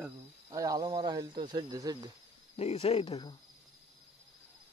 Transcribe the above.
আরে আলো মারা হইল তো, সেট দে, সেট দে। দেখি, সেই দেখো।